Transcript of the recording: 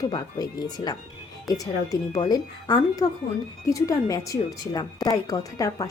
হতবাক হয়ে গিয়েছিলাম। এছাড়াও তিনি বলেন, আমি তখন কিছুটা ম্যাচিওর ছিলাম, তাই কথাটা।